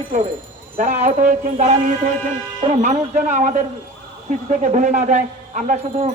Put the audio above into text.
বিপ্লবে যারা আহত হয়েছেন, যারা নিহত হয়েছেন, কোনো মানুষ যেন আমাদের স্মৃতি থেকে ভুলে না যায়। আমরা শুধু।